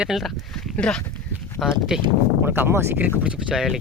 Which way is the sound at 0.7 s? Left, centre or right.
Left.